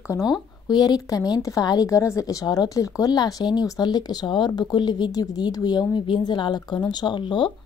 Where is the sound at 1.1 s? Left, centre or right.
Left.